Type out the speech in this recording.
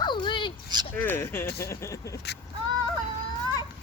เออ โอ้ย